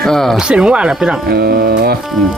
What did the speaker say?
เออ เสียงว่าล่ะพี่น้อง เออ